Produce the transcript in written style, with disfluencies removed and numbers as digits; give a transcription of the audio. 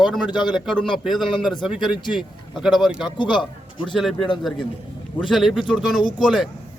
Government జాగాలు ఎక్కడున్నా పేదలందరినీ సమీకరించి అక్కడ వారికి హక్కుగా గుడిసెలు వేపించడం జరిగింది. గుడిసెలు వేపించుడుతోనే ఊక్కోలే.